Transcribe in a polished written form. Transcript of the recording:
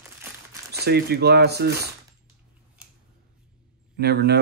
Safety glasses. You never know.